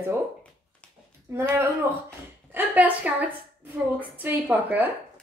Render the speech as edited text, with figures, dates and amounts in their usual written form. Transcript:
En dan hebben we ook nog een perskaart. Bijvoorbeeld twee pakken.